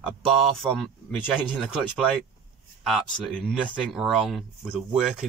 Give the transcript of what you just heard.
Apart from me changing the clutch plate, absolutely nothing wrong with the working